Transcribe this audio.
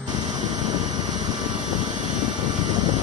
(no speech)